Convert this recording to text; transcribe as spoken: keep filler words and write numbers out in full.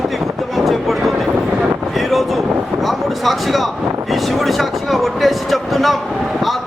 ఉద్యమం చేపడుతుంది. ఈరోజు రాముడు సాక్షిగా, ఈ శివుడి సాక్షిగా ఒట్టేసి చెప్తున్నాం. ఆ.